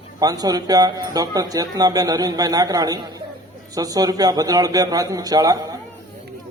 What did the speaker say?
500 રૂપિયા ડોક્ટર ચેતનાબેન અરવિંદભાઈ નાકરાણી. 600 રૂપિયા ભદ્રાળ 2 પ્રાથમિક શાળા.